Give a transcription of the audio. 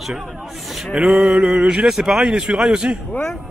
Et le gilet, c'est pareil, il est Sudrail aussi? Ouais.